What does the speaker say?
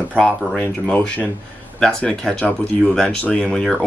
The proper range of motion, that's going to catch up with you eventually, and when you're